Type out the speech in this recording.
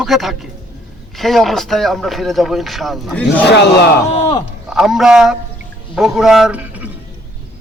সুখে থাকে, সেই অবস্থায় আমরা ফিরে যাব ইনশাআল্লাহ। ইনশাআল্লাহ। আমরা বগুড়ার।